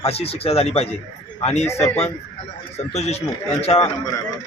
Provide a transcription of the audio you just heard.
फाशी शिक्षा झाली पाहिजे आणि सरपंच संतोष देशमुख यांच्या.